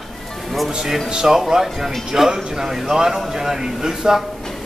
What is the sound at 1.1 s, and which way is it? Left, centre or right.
Speech, centre.